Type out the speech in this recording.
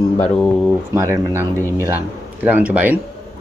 Baru kemarin menang di Milan. Kita akan cobain.